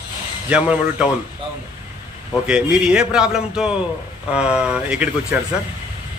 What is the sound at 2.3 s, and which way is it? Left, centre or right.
Speech, centre.